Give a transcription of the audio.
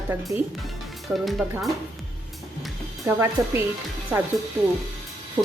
अगदी करून बघा. गव्हाचं पीठ, साजूक तूप.